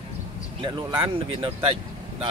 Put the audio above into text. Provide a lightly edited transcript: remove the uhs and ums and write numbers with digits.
អ្នកលក់ឡានវានៅតិច។